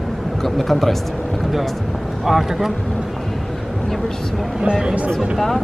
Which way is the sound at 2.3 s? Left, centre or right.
Centre.